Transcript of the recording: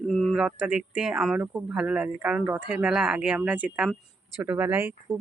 রথটা দেখতে আমারও খুব ভালো লাগে, কারণ রথের মেলা আগে আমরা যেতাম ছোটোবেলায় খুব।